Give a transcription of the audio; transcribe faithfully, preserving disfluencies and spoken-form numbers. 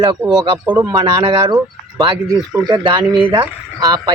ఒకప్పుడు మా నాన్నగారు బాకీ తీసుకుంటే దాని మీద ఆ.